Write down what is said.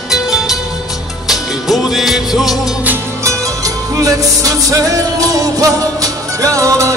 I budi tu, nek srce lupa kao da.